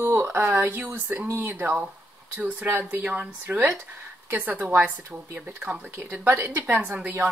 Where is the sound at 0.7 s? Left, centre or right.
Right.